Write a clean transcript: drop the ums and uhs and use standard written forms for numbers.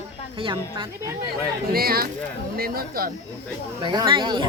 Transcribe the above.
ขยำปัด เนี่ยหนูเน้นนวดก่อน ไม่ดี